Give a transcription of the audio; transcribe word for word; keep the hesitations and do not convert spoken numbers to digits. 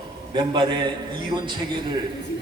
맨발의 이론 체계를.